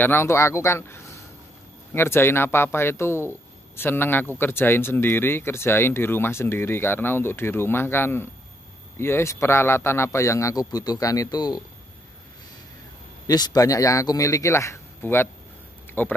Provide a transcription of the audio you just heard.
Karena untuk aku kan ngerjain apa-apa itu seneng aku kerjain sendiri, kerjain di rumah sendiri. Karena untuk di rumah kan ya peralatan apa yang aku butuhkan itu yes banyak yang aku miliki lah buat.